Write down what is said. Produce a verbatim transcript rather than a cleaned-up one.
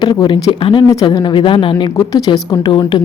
గురించి అనన్య చదివిన విధానాన్ని గుర్తు చేసుకుంటూ ఉంటుంది.